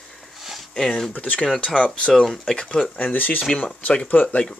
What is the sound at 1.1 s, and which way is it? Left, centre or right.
Speech, left.